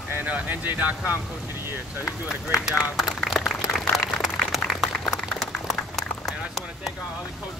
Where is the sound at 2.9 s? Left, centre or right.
Centre.